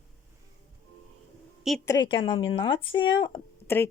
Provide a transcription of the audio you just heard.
І третя номінація.